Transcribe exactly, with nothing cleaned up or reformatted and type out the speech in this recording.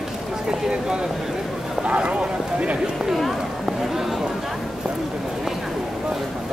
Es que tiene toda la Claro, mira, yo estoy en un.